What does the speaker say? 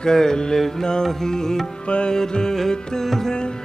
कल नहीं परत है।